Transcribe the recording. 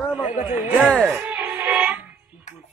जय।